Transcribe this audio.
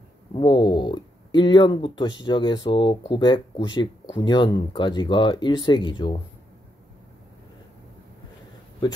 뭐 1년부터 시작해서 999년까지가 1세기죠.